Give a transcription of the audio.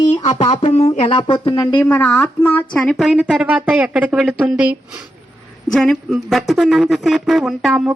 ఆ పాపము ఎలా పోతుందండి? మన ఆత్మ చనిపోయిన తర్వాత ఎక్కడికి వెళుతుంది? బతుకున్నంతసేపు ఉంటాము.